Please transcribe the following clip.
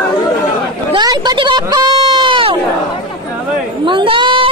Ganpati Bappa Mangal.